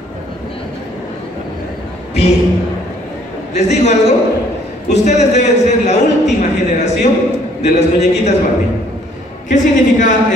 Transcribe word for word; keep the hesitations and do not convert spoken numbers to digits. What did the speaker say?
Bien. Les digo algo, ustedes deben ser la última generación de las muñequitas Barbie. ¿Qué significa?